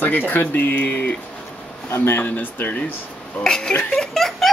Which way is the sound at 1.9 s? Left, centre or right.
Left.